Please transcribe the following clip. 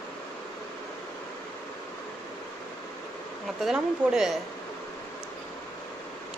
மற்றதெல்லாமும் போடு.